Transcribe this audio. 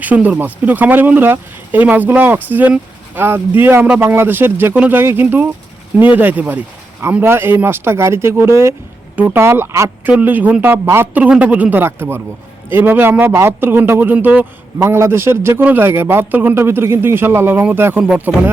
সুন্দর মাছ। প্রিয় খামারি বন্ধুরা, এই মাছগুলো অক্সিজেন দিয়ে আমরা বাংলাদেশের যে কোনো জায়গায় কিন্তু নিয়ে যাইতে পারি। আমরা এই মাছটা গাড়িতে করে টোটাল 48 ঘন্টা 72 ঘন্টা পর্যন্ত রাখতে পারবো। এইভাবে আমরা 72 ঘন্টা পর্যন্ত বাংলাদেশের যে কোনো জায়গায় 72 ঘন্টার ভিতরে কিন্তু ইনশাল্লাহ আল্লাহর রহমতে এখন বর্তমানে।